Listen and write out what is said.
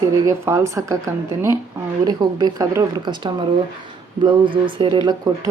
ಸೀರೆಗೆ ಫಾಲ್ಸ್ ಹಾಕಕ್ಕಂತೀನಿ. ಊರಿಗೆ ಹೋಗಬೇಕಾದ್ರೆ ಒಬ್ರು ಕಸ್ಟಮರು ಬ್ಲೌಸು ಸೀರೆ ಎಲ್ಲ ಕೊಟ್ಟು.